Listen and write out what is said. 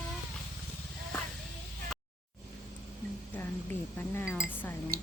มีการบีบมะนาวใส่ลง